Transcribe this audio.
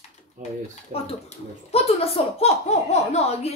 Oh yes. Otto. Otto da solo. Oh, oh, oh, no.